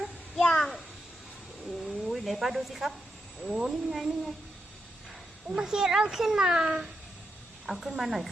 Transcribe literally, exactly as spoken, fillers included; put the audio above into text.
อย่าง โอ้ยไหนป้าดูสิครับ โอ้นี่ไงนี่ไง เมื่อกี้เราขึ้นมา เอาขึ้นมาหน่อย